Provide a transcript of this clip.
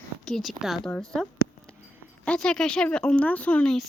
Girecek daha doğrusu. Evet arkadaşlar ve ondan sonra ise